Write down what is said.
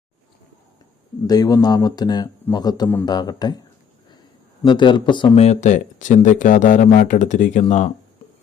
ദൈവനാമത്തിന് മഹത്വമുണ്ടാകട്ടെ. ഇന്നത്തെ അല്പസമയത്തെ ചിന്തയ്ക്ക് ആധാരമായിട്ടെടുത്തിരിക്കുന്ന